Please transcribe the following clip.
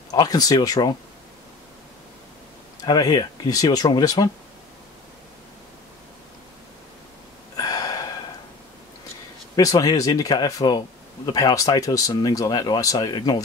I can see what's wrong. How about here? Can you see what's wrong with this one? This one here is the indicator for the power status and things like that, right? So ignore.